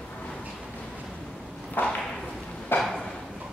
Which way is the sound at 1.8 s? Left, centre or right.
Left.